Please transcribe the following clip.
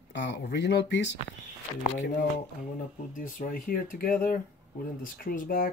original piece. So right now I'm gonna put this right here together, putting the screws back.